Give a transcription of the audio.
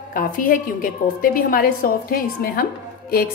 काफ़ी है, क्योंकि कोफ्ते भी हमारे सॉफ्ट हैं। इसमें हम 1